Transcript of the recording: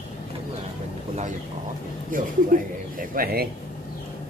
Đúng là mình mình lo dòng cỏ. Vô quay đẹp quá hả?